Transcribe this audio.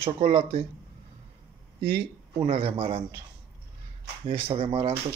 Chocolate y una de amaranto. Esta de amaranto.